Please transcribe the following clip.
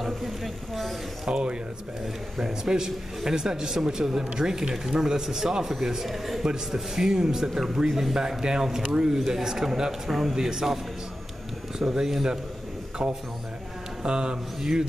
Can drink Clorox. Oh yeah, it's bad, bad. Especially, and it's not just so much of them drinking it, because remember that's esophagus, but it's the fumes that they're breathing back down through that is coming up from the esophagus. So they end up coughing on that.